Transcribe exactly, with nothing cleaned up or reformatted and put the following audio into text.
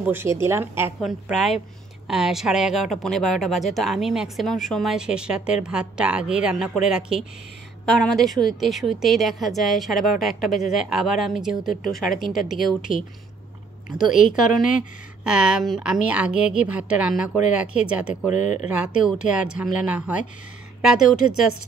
বসিয়ে দিলাম। এখন প্রায় সাড়ে এগারোটা পৌনে বারোটা বাজে। তো আমি ম্যাক্সিমাম সময় শেষ রাতের ভাতটা আগেই রান্না করে রাখি, কারণ আমাদের শুইতে শুইতেই দেখা যায় সাড়ে বারোটা একটা বেজে যায়। আবার আমি যেহেতু একটু সাড়ে তিনটার দিকে উঠি, তো এই কারণে আমি আগে আগে ভাতটা রান্না করে রাখি, যাতে করে রাতে উঠে আর ঝামেলা না হয়। রাতে উঠে জাস্ট।